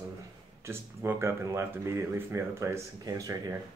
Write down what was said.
Just woke up and left immediately from the other place and came straight here.